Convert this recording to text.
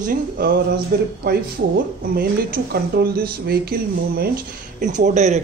Using Raspberry Pi 4 mainly to control this vehicle movement in four directions.